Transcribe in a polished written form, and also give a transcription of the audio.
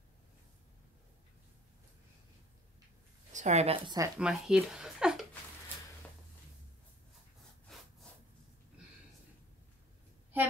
Sorry about that, my head. Have